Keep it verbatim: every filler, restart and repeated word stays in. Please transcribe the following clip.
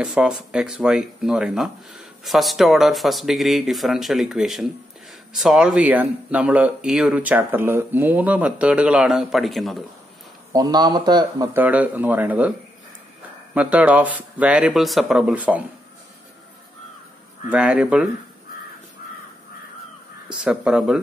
F of X Y എന്ന് പറയുന്ന first order first degree differential equation solve ചെയ്യാൻ നമ്മൾ ഈ ഒരു ചാപ്റ്ററിൽ മൂന്ന് മെത്തേഡുകളാണ് പഠിക്കുന്നത്. ഒന്നാമത്തെ മെത്തേഡ് എന്ന് പറയുന്നത് method of variable separable form. Variable separable.